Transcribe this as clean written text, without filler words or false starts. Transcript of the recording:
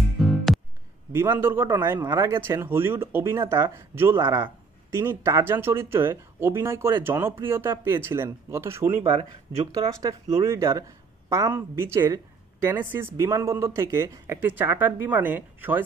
বিমান দুর্ঘটনায় মারা গেছেন হলিউড অভিনেতা জো লারা। তিনি টারজান চরিত্রে অভিনয় করে জনপ্রিয়তা পেয়েছিলেন। গত শনিবার যুক্তরাষ্ট্রের ফ্লোরিডার পাম বিচের টেনেসিস বিমানবন্দর থেকে একটি চার্টার্ড বিমানে।